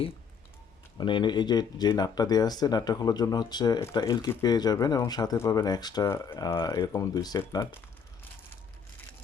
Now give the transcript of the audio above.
মানে এই যে যে নাটটা দেওয়া আছে, নাটটা খোলার জন্য হচ্ছে একটা এলকি পেয়ে যাবেন এবং সাথে পাবেন এক্সট্রা এরকম দুই সেট নাট।